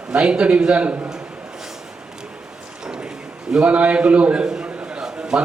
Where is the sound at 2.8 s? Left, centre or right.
Centre.